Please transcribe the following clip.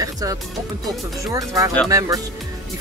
Echt op en top verzorgd. Er waren al members die